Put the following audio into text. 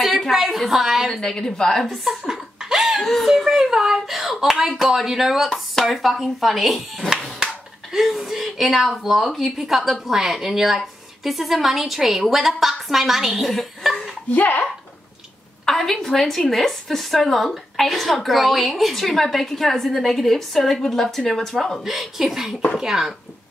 Super vibes. The negative vibes. Super vibes. Oh my god, you know what's so fucking funny? In our vlog, you pick up the plant and you're like, this is a money tree. Where the fuck's my money? Yeah. I've been planting this for so long. A, it's not growing. Two, my bank account is in the negative, so like would love to know what's wrong. Your bank account.